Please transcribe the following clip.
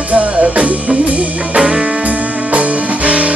Gotta be here.